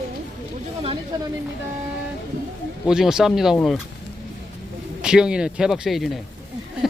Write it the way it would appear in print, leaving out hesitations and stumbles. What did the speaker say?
오징어 12,000원입니다. 오징어 쌉니다, 오늘. 기영이네. 대박 세일이네.